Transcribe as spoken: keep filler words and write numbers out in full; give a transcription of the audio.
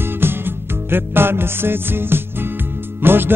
Pre par meseci, možda.